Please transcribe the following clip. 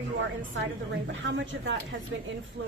You are inside of the ring, but how much of that has been influenced?